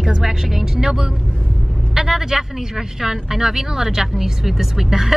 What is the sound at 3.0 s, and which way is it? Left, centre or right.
Speech, centre.